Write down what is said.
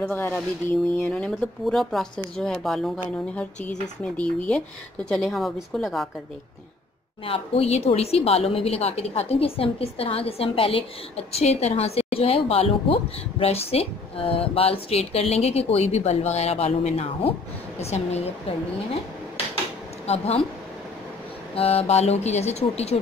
वगैरह भी दी हुई हैं इन्होंने, मतलब पूरा प्रोसेस जो है बालों का इन्होंने हर चीज़ इसमें दी हुई है। तो चले हम अब इसको लगा कर देखते हैं। मैं आपको ये थोड़ी सी बालों में भी लगा के दिखाती हूँ कि इससे हम किस तरह, जैसे हम पहले अच्छे तरह से जो है बालों को ब्रश से बाल स्ट्रेट कर लेंगे कि कोई भी बल वगैरह बालों में ना हो। जैसे हमने ये कर लिए हैं। अब हम बालों की जैसे छोटी छोटी।